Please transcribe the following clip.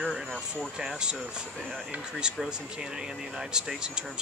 In our forecast of increased growth in Canada and the United States in terms